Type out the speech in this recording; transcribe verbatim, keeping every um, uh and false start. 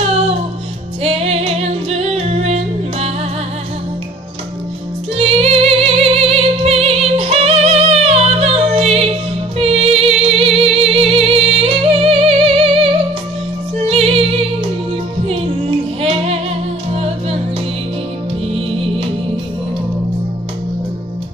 Tender and mild, sleep in heavenly peace, sleep in heavenly peace.